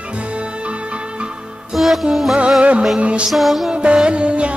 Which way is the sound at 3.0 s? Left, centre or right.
Right.